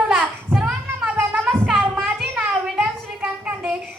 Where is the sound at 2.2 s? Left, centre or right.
Centre.